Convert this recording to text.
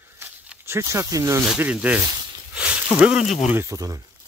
채취할 수 있는 애들인데 왜 그런지 모르겠어 저는.